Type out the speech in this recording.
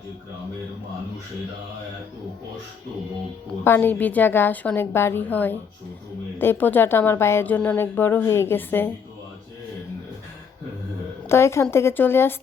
গ্রামের মানুষেরা এত কষ্ট ভোগ করছে। পানির ভিজা ঘাস অনেক বাড়ি হয়। তো এই পূজাটা আমার ভাইয়ের জন্য অনেক বড় হয়ে গেছে। তো এখান থেকে চলে।